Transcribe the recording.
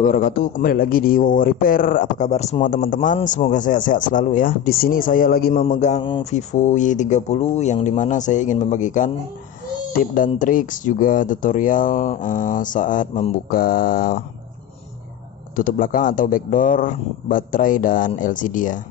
Wabarakatuh. Kembali lagi di Wowo Repair. Apa kabar semua teman-teman? Semoga sehat-sehat selalu ya. Di sini saya lagi memegang Vivo Y30 yang dimana saya ingin membagikan tip dan triks juga tutorial saat membuka tutup belakang atau backdoor baterai dan LCD ya.